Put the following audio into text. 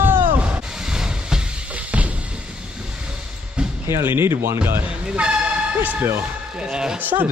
He only needed one go. Yes, Bill. Yeah.